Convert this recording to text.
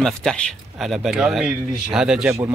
ما فتحش على بالي. هذا جابوا.